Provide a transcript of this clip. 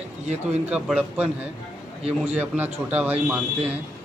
ये तो इनका बड़प्पन है, ये मुझे अपना छोटा भाई मानते हैं।